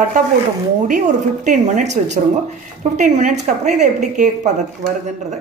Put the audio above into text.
தட்டை போட்டு மூடி ஒரு 15 மினிட்ஸ் வச்சுருங்க. 15 மினிட்ஸ்க்கு அப்புறம் இதை எப்படி கேக் பதத்துக்கு வருதுன்றதை.